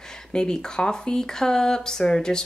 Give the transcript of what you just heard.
Maybe coffee cups or just